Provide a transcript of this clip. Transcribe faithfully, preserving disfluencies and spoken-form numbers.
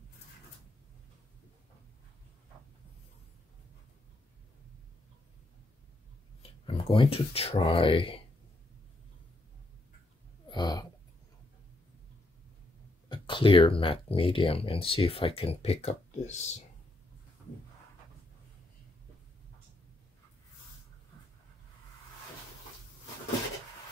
I'm going to try uh, a clear matte medium and see if I can pick up this.